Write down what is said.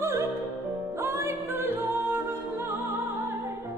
Like the Lorelei.